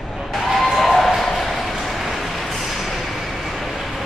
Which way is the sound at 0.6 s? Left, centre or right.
Centre.